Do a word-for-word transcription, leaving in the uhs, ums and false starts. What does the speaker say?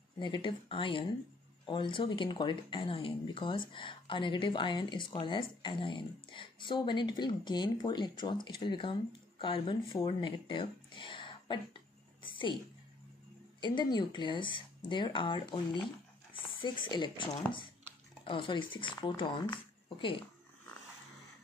Negative ion, also we can call it anion because a negative ion is called as anion. So when it will gain four electrons, it will become carbon four negative. But see, in the nucleus there are only six electrons, uh, sorry, six protons, okay.